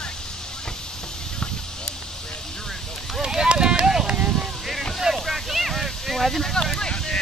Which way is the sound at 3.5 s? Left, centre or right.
Right.